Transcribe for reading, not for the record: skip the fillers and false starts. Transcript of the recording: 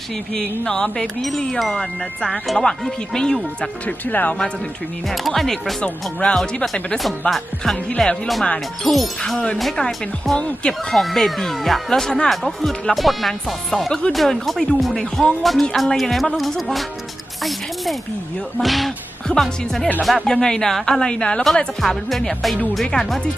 ชีพิงค์เนาะ baby ลีออนนะจ๊ะ ระหว่างที่พีทไม่อยู่จากทริปที่แล้วมาจนถึงทริปนี้เนี่ยห้องอเนกประสงค์ของเราที่แบบเต็มไปด้วยสมบัติครั้งที่แล้วที่เรามาเนี่ยถูก turn ให้กลายเป็นห้องเก็บของ baby อะแล้วฉันอะก็คือรับบทนางสอดส่องก็คือเดินเข้าไปดูในห้องว่ามีอะไรยังไงบ้างเรารู้สึกว่า item baby เยอะมาก คือบางชิ้นฉันเห็นแล้วแบบยังไงนะ อะไรนะ แล้วก็เลยจะพาเพื่อนๆเนี่ยไปดูด้วยกันว่าจ